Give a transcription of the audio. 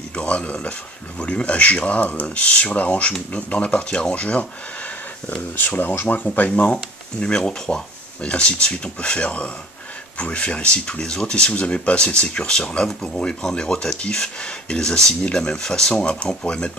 Il aura le volume agira dans la partie arrangeur, sur l'arrangement accompagnement numéro 3. Et ainsi de suite, vous pouvez faire ici tous les autres. Et si vous n'avez pas assez de ces curseurs-là, vous pouvez prendre les rotatifs et les assigner de la même façon. Après, on pourrait mettre